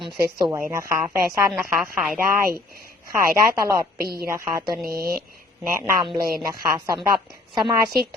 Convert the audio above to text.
สวยๆนะคะ แฟชั่นนะคะ ขายได้ตลอดปีนะคะ ตัวนี้แนะนำเลยนะคะสำหรับสมาชิก